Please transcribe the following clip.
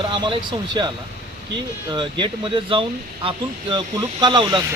तर आम्हाला एक संशय आला की गेटमध्ये जाऊन आतून कुलूप का लावलं असेल?